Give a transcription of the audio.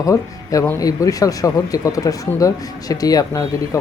শহর এবং এই বরিশাল শহর যে কতটা সুন্দর সেটি আপনারা যদি